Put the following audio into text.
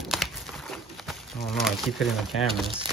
I don't know, I keep hitting the cameras.